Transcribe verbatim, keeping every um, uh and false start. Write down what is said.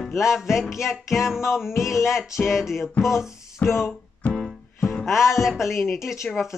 La vecchia camomilla cede il posto alle palline glicerofo.